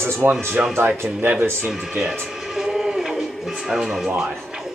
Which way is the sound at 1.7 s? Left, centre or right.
Centre.